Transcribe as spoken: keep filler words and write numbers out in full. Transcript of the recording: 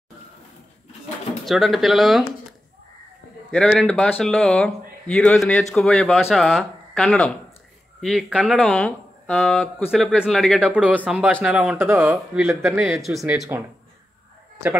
చూడండి పిల్లలు, ఇరవై రెండు భాషల్లో ఈరోజు నేర్చుకోబోయే భాష కన్నడం. ఈ కన్నడం ఆ, కుశల ప్రశ్నలు అడిగేటప్పుడు సంభాషణ ఎలా ఉంటుందో వీళ్ళిద్దరిని చూసి నేర్చుకోండి. చెప్పండి.